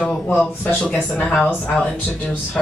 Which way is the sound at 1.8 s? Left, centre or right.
Left.